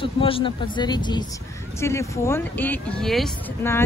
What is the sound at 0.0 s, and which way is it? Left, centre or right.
Speech, centre.